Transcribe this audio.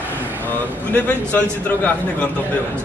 कुनै पनि चलचित्रको आफ्नै गन्तव्य हुन्छ।